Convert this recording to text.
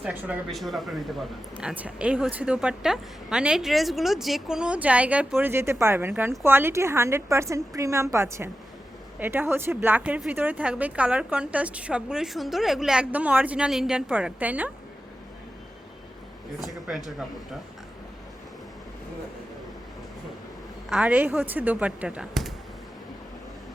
100 টাকা বেশি হলে আপনি নিতে পারবেন। আচ্ছা, এই হচ্ছে দোপাট্টা। মানে এই ড্রেসগুলো যে কোনো জায়গায় পরে যেতে পারবেন, কারণ কোয়ালিটি 100% প্রিমিয়াম পাচ্ছেন। এটা হচ্ছে ব্ল্যাকের ভিতরে থাকবে, কালার কন্ট্রাস্ট সবগুলোই সুন্দর। এগুলো একদম original Indian product, তাই না? এই হচ্ছে প্যান্টের কাপড়টা। আর এই হচ্ছে দোপাট্টাটা।